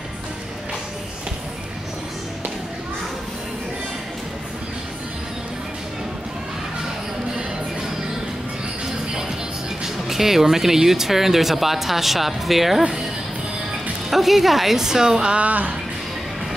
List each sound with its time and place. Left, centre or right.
10.0 s speech: centre
14.1 s a woman's voice: centre
15.3 s speech: right